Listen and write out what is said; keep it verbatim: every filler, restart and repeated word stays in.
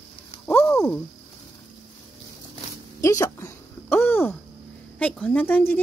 おー、よいしょ。おー、はい、こんな感じで。